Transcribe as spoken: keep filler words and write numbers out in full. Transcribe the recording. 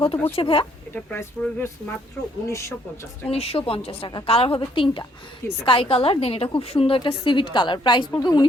কত পড়ছে ভাইয়া? এটা প্রাইস পড়বে মাত্র উনিশশো পঞ্চাশ টাকা। উনিশশো পঞ্চাশ টাকা। কালার হবে তিনটা, স্কাই কালার, দেন এটা খুব সুন্দর একটা সিভিট কালার। প্রাইস পড়বে।